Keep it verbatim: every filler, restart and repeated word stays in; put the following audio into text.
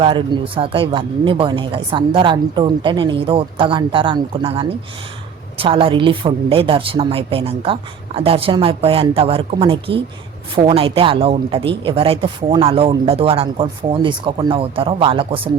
వారిని చూసాక ఇవన్నీ పోయినాయి గైస్. అందరు అంటూ ఉంటే నేను ఏదో ఉత్తగా అంటారు అనుకున్నా, కానీ చాలా రిలీఫ్ ఉండే దర్శనం అయిపోయినాక. ఆ దర్శనం అయిపోయేంత వరకు మనకి ఫోన్ అయితే అలో ఉంటుంది. ఎవరైతే ఫోన్ అలో ఉండదు అని అనుకోని ఫోన్ తీసుకోకుండా పోతారో వాళ్ళ కోసం.